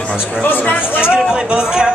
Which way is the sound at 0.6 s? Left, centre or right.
Left.